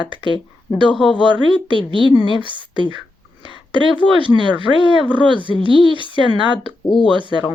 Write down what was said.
Договорити він не встиг. Тривожний рев розлігся над озером.